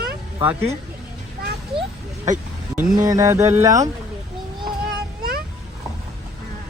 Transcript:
ബാക്കി മിന്നണതെല്ലാം.